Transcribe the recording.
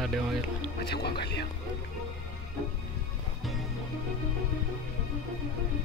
Acha kuangalia.